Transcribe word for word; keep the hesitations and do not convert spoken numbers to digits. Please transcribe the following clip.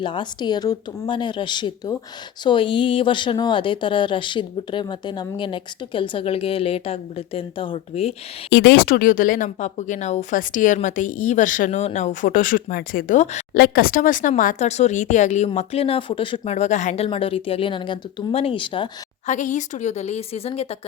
Last year ತುಂಬಾ rush ಇತ್ತು. So ಈ ವರ್ಷವೂ ಅದೇ ಥರ ರಶ್ ಇದ್ಬಿಟ್ರೆ ಮತ್ತು ನಮಗೆ ನೆಕ್ಸ್ಟ್ ಕೆಲಸಗಳಿಗೆ ಲೇಟ್ ಆಗಿಬಿಡುತ್ತೆ ಅಂತ ಹೊರಟ್ವಿ. ಇದೇ ಸ್ಟುಡಿಯೋದಲ್ಲೇ ನಮ್ಮ ಪಾಪುಗೆ ನಾವು ಫಸ್ಟ್ ಇಯರ್ ಮತ್ತು ಈ ವರ್ಷವೂ ನಾವು ಫೋಟೋಶೂಟ್ ಮಾಡಿಸಿದ್ದು. ಲೈಕ್ ಕಸ್ಟಮರ್ಸ್ನ ಮಾತಾಡಿಸೋ ರೀತಿ ಆಗಲಿ, ಮಕ್ಕಳನ್ನ ಫೋಟೋಶೂಟ್ ಮಾಡುವಾಗ ಹ್ಯಾಂಡಲ್ ಮಾಡೋ ರೀತಿ ಆಗಲಿ ನನಗಂತೂ ತುಂಬಾ ಇಷ್ಟ. ಹಾಗೆ ಈ ಸ್ಟುಡಿಯೋದಲ್ಲಿ ಸೀಸನ್ಗೆ ತಕ್ಕ.